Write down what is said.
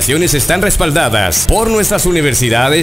Están respaldadas por nuestras universidades.